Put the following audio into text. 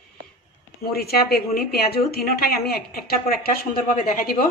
মরিচা, বেগুনি, পেঁয়াজু তিনোটাই আমি একটার পর একটা সুন্দরভাবে দেখাই দিব।